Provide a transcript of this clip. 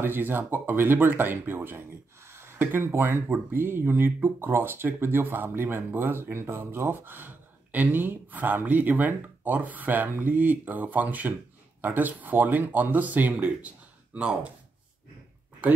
चीज़ें आपको available time पे हो जाएंगी। Second point would be you need to cross check with your family members in terms of any family event or family function that is falling on the same dates. Now, कई